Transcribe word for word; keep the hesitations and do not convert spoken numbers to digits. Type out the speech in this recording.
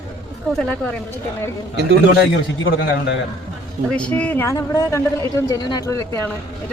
Course എല്ലാവർക്കും അറിയാം, ഋഷിക്ക് തന്നെയായിരിക്കും. എന്തുകൊണ്ടായിരിക്കും ഋഷിക്ക് കൊടുക്കാൻ കാരണം ഉണ്ടായ കാരണം? ഋഷി ഞാനവിടെ കണ്ടതിൽ ഏറ്റവും ജെന്യൂൻ ആയിട്ടുള്ള ഒരു വ്യക്തിയാണ്.